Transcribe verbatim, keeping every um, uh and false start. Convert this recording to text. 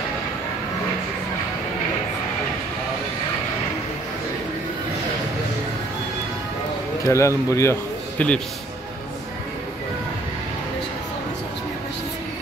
Gelelim buraya. Philips.